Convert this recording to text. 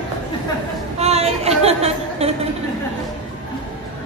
Hi.